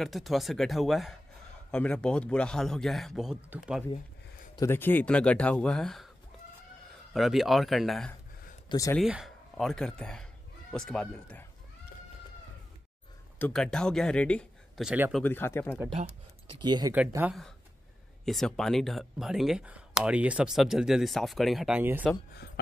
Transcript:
करते थोड़ा सा गड्ढा हुआ है और मेरा बहुत बुरा हाल हो गया है, बहुत धूपा भी है। तो देखिए इतना गड्ढा हुआ है और अभी और करना है, तो चलिए और करते हैं, उसके बाद मिलते हैं। तो गड्ढा हो गया है रेडी, तो चलिए आप लोगों को दिखाते हैं अपना गड्ढा। क्योंकि ये है गड्ढा, इसे पानी भरेंगे और ये सब जल्दी जल्दी साफ़ करेंगे, हटाएंगे ये सब।